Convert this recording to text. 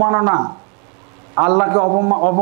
অবমাননা, আল্লাহকে।